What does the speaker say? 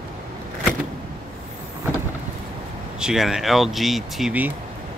She got an LG TV.